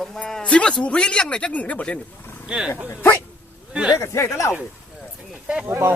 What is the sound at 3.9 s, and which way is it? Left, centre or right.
Speech, left.